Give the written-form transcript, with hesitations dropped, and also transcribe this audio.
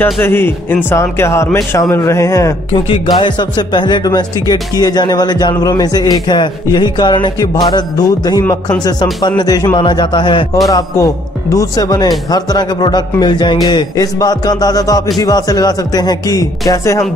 से ही इंसान के आहार में शामिल रहे हैं, क्योंकि गाय सबसे पहले डोमेस्टिकेट किए जाने वाले जानवरों में से एक है। यही कारण है कि भारत दूध, दही, मक्खन से संपन्न देश माना जाता है और आपको दूध से बने हर तरह के प्रोडक्ट मिल जाएंगे। इस बात का अंदाजा तो आप इसी बात से लगा सकते हैं कि कैसे हम।